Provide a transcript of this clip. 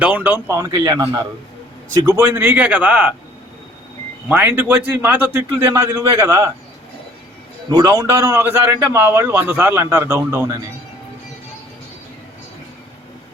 Down down Pawan Kalyan అన్నారు. సిగ్గుపోయింది నీకే కదా. మా ఇంటికి వచ్చి మాతో తిట్లు తిన్నది నువ్వే కదా. నువ్వు డౌన్ డౌన్ అని ఒకసారి అంటే మా వాళ్ళు 100 సార్లు అంటారు డౌన్ డౌన్ అని.